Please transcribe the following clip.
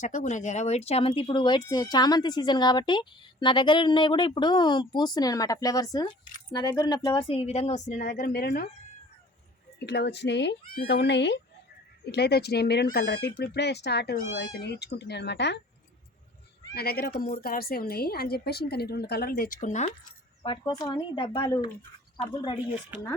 చక్కగా ఉన్నాయి జర వైట్ చామంతి. ఇప్పుడు వైట్ చామంతి సీజన్ కాబట్టి నా దగ్గర ఉన్నాయి కూడా ఇప్పుడు పూస్తున్నాయి అనమాట ఫ్లవర్స్. నా దగ్గర ఉన్న ఫ్లవర్స్ ఈ విధంగా వస్తున్నాయి. నా దగ్గర మెరూన్ ఇట్లా వచ్చినాయి, ఇంకా ఉన్నాయి ఇట్లయితే వచ్చినాయి మెరూన్ కలర్ అయితే. ఇప్పుడే స్టార్ట్ అవుతున్నాయి, ఇచ్చుకుంటున్నాయి అనమాట. నా దగ్గర ఒక 3 కలర్సే ఉన్నాయి అని చెప్పేసి ఇంకా నేను 2 కలర్లు తెచ్చుకున్నా. వాటి కోసం అని డబ్బాలు టబ్బులు రెడీ చేసుకున్నా.